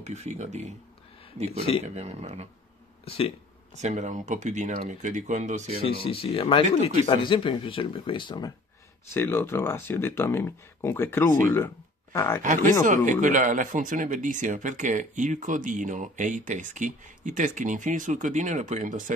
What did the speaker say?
Più figo di quello che abbiamo in mano. Sembra un po' più dinamico di quando si erano. Sì, ma alcuni tipi, ad esempio mi piacerebbe questo a me, se lo trovassi, ho detto a me, comunque Krull. Ah, carino. Questo è quella, la funzione bellissima, perché il codino e i teschi li infili sul codino e lo puoi indossare.